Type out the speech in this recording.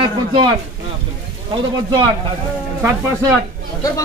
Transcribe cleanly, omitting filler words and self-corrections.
55, 14 55, 60 65.